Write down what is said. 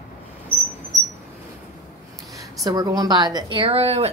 So we're going by the arrow.